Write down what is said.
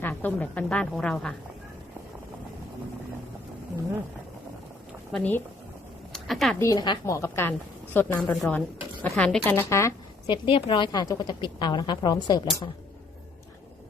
ค่ะต้มแบบบ้านๆของเราค่ะ วันนี้ อากาศดีนะคะ เหมาะกับการสดน้ำร้อนๆ มาทานด้วยกันนะคะ เสร็จเรียบร้อยค่ะโจก็จะปิดเตานะคะ พร้อมเสิร์ฟแล้วค่ะ